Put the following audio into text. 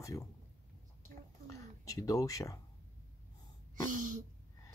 Te dou chá.